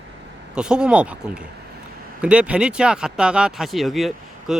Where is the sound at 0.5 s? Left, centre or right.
Centre.